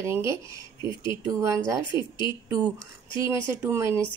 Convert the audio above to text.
करेंगे। 52 1 ज़ार 52, 3 में से 2 माइनस।